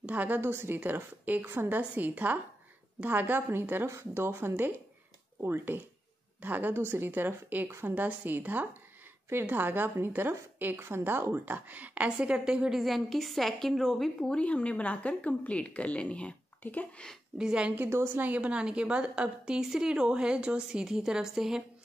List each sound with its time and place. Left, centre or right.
0.0 s a woman's voice: right
1.8 s a woman's voice: right; by 14.3 s centre
14.3 s speech: centre
17.4 s a woman's voice: centre
17.8 s a woman's voice: right; by 21.6 s centre